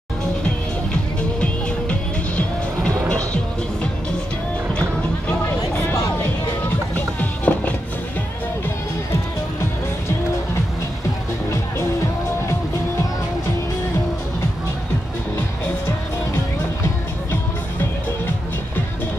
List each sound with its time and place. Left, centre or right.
1.4 s music: centre
7.2 s music: left